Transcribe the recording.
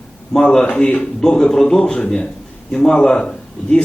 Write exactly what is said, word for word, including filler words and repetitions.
Мала і довге продовження, і мала дійсно.